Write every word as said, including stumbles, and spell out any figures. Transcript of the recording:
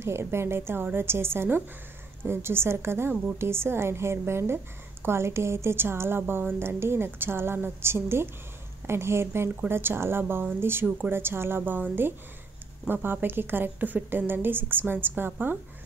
Hair band అయితే order చేశాను. చూసారు కదా, బూటీస్ and hair band quality అయితే చాలా బాగుందండి, నాకు చాలా నచ్చింది. And hair band కూడా చాలా బాగుంది, షూ కూడా చాలా బాగుంది. మా పాపకి కరెక్ట్ ఫిట్ ఉందండి, సిక్స్ మంత్స్ పాప.